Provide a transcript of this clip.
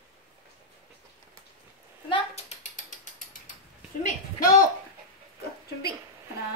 하나, 준비, No! 준비. 하나.